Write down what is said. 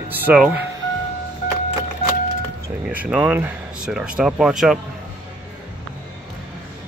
So, turn ignition on, set our stopwatch up.